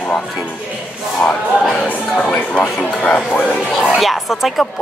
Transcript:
Rocking pot boiling crab. Wait, rocking crab boiling pot. Yeah, so it's like a